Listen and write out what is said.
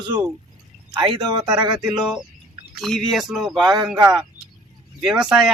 రోజు 5వ తరగతిలో ఈవీఎస్లో భాగంగా వ్యవసాయ.